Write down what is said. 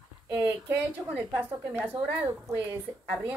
¿Qué he hecho con el pasto que me ha sobrado? Pues arriendo.